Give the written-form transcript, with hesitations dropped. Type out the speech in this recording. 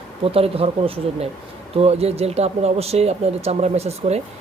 প্রতারিত হওয়ার কোনো সুযোগ নেই। তো যে জেলটা আপনারা অবশ্যই আপনাদের চামড়া ম্যাসাজ করে।